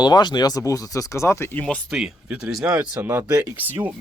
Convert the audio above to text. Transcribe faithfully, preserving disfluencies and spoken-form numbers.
Немаловажно, я забув за це сказати, і мости відрізняються на D X U.